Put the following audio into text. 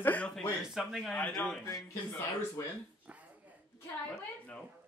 Is a real thing. Wait. There's something I am I don't doing. Can think so. Cyrus win? Can I What? win? No.